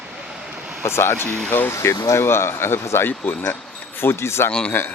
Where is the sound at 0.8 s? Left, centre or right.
Left.